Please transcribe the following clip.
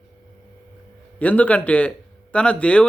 ఎందుకంటే తన దేవుని.